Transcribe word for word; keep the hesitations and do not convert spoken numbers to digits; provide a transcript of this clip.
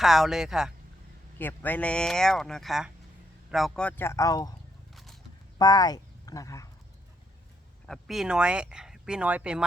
ข่าวเลยค่ะ เก็บไว้แล้วนะคะ เราก็จะเอา ป้ายนะคะ ปี้น้อย ปี้น้อยไปมัด